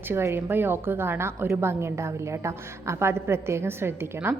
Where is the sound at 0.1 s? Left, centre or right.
Right.